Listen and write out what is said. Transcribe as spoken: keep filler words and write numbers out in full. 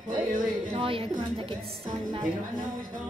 Oh yeah, Grandad gets so mad at them.